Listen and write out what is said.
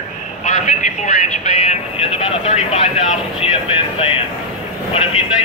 On our 54-inch fan is about a 35,000 CFM fan. But if you think